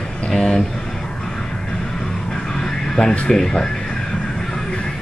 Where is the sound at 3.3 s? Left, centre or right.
Centre.